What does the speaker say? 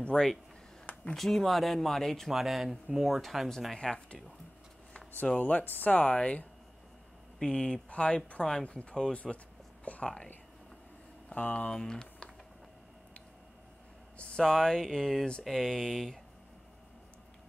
Write G mod N mod H mod N more times than I have to. So let psi be pi prime composed with pi. Psi is a